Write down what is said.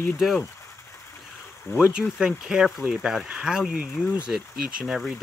You do? Would you think carefully about how you use it each and every